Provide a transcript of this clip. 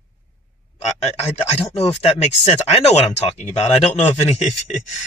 I don't know if that makes sense. I know what I'm talking about. I don't know if